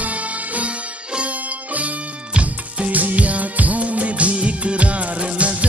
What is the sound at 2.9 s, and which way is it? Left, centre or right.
Music, right.